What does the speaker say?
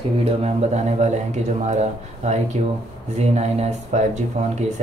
की वीडियो में हम बताने वाले हैं कि जो हमारा iQOO Z9s 5G phone की।